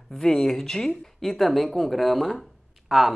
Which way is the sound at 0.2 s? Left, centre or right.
Centre.